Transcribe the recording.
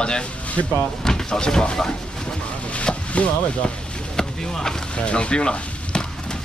700。 1700来。你嘛未装？两张啊。两张啦。